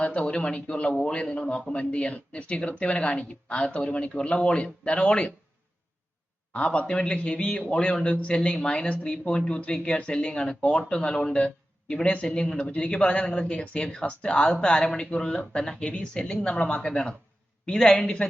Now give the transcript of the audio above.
ആദ്യത്തെ ഒരു മണിക്കൂറിലെ വോളിയം നിങ്ങൾ നോക്കുമ്പോൾ എന്ത് ചെയ്യണം? നിഫ്റ്റി കൃത്യമായിട്ട് കാണിക്കും ആദ്യത്തെ ഒരു മണിക്കൂറിലെ വോളിയം. ഇതാണ് വോളിയം. ആ 10 മിനിറ്റിൽ ഹെവി വോളിയം ഉണ്ട്. Selling -3.23K selling ആണ്. കോട്ട് നല്ലോണ്ട്, ഇവിടെ സെല്ലിംഗ് ഉണ്ട്. അപ്പൊ ചുരുക്കി പറഞ്ഞാൽ നിങ്ങൾ ഫസ്റ്റ് ആദ്യത്തെ അരമണിക്കൂറിൽ തന്നെ ഹെവി സെല്ലിംഗ് നമ്മളെ മാർക്കറ്റ് നടന്നു. ഇത് ഐഡന്റിഫൈ.